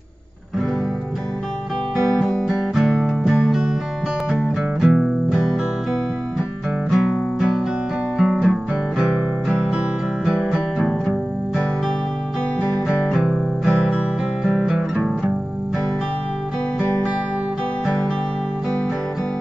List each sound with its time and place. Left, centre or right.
2.0 s music: centre
6.9 s music: centre
8.2 s guitar: centre
10.2 s music: centre
12.8 s music: centre